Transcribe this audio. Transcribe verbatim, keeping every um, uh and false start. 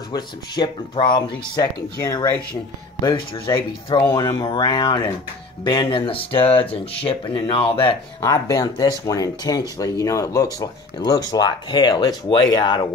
With some shipping problems. These second generation boosters, they be throwing them around and bending the studs and shipping and all that. I bent this one intentionally. You know, it looks like it looks like hell. It's way out of